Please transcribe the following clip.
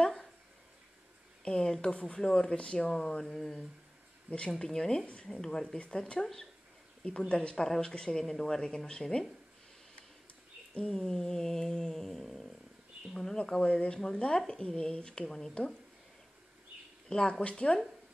El tofu flor versión piñones en lugar de pistachos y puntas de espárragos que se ven en lugar de que no se ven. Y bueno, lo acabo de desmoldar y veis qué bonito. La cuestión